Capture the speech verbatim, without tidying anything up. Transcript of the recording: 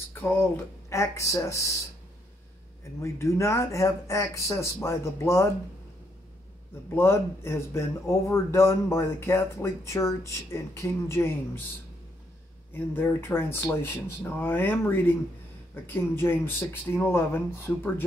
It's called access. And we do not have access by the blood. The blood has been overdone by the Catholic Church and King James in their translations. Now I am reading a King James sixteen eleven, Super.